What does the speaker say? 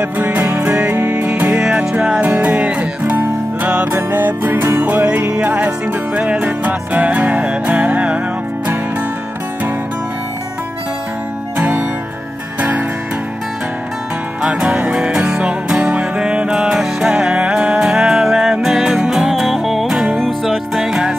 Every day I try to live love in every way. I seem to fail it myself. I know we're souls within a shell, and there's no such thing as